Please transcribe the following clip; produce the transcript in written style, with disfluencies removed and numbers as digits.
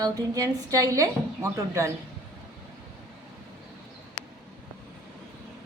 South Indian স্টাইলে মটর ডাল।